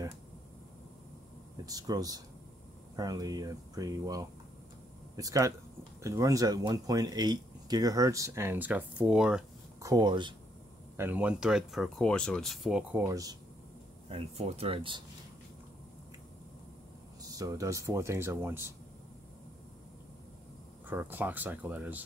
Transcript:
It grows apparently pretty well. It runs at 1.8 gigahertz and it's got 4 cores and 1 thread per core, so it's 4 cores and 4 threads. So it does 4 things at once per clock cycle, that is.